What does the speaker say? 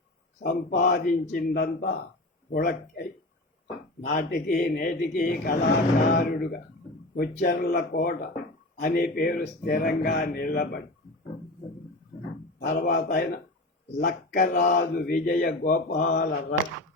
సంపాదించిందంతా పుళక్కై. నాటికి నేటికి కళాకారుడుగా కొచ్చెర్ల కోట అనే పేరు స్థిరంగా నిలబడి తర్వాత ఆయన లక్కరాజు విజయ గోపాలరావు.